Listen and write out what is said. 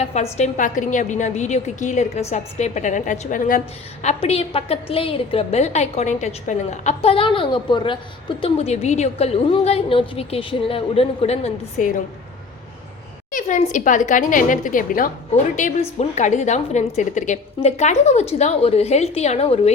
First time பார்க்குறீங்க அப்படின்னா வீடியோக்கு கீழே இருக்கிற சப்ஸ்கிரைப் பட்டனை டச் பண்ணுங்கள். அப்படியே பக்கத்துலேயே இருக்கிற பெல் ஐக்கானையும் டச் பண்ணுங்கள். அப்போ தான் நாங்கள் போடுற புத்தம் புதிய வீடியோக்கள் உங்கள் நோட்டிஃபிகேஷனில் உடனுக்குடன் வந்து சேரும். ஃப்ரெண்ட்ஸ், இப்போ அதுக்காண்டி நான் என்ன எடுத்துருக்கேன் அப்படின்னா ஒரு டேபிள் ஸ்பூன் கடுகு தான் ஃப்ரெண்ட்ஸ் எடுத்திருக்கேன். இந்த கடுகை வச்சு தான் ஒரு ஹெல்த்தியான ஒரு